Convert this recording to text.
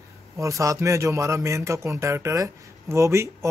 और साथ में जो हमारा मेन का कॉन्टैक्टर है वो भी।